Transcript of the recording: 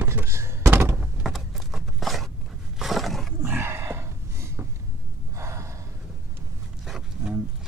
And